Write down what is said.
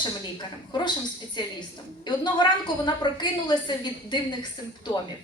Лікарем, хорошим спеціалістом. І одного ранку вона прокинулася від дивних симптомів.